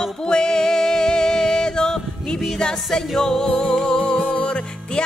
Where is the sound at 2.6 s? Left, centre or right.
Centre.